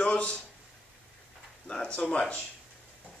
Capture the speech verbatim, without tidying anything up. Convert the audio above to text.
Windows, not so much.